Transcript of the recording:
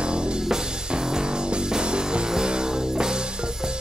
(no speech)